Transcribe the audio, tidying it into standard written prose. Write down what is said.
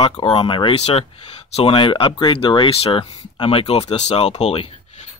Or on my racer. So when I upgrade the racer, I might go with this style pulley.